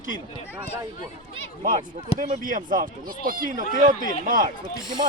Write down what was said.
Спокійно. Макс, ну куди ми б'ємо завжди? Ну спокійно, ти один, Макс, ну піднімай.